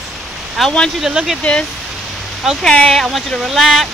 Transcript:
I want you to look at this, okay? I want you to relax.